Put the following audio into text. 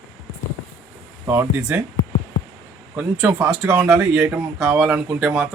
Third design. కొంచెం ఫాస్ట్గా ఉండాలి ఈ ఐటమ్ కావాలనుకుంటే మాత్రం.